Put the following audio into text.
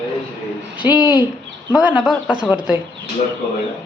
श्री, बघा ना, बघा कसं करतोय.